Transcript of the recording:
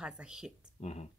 Has a hit.